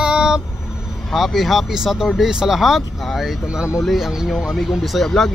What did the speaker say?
Happy happy Saturday sa lahat. Ay, ito na muli ang inyong amigong Bisaya Vlog.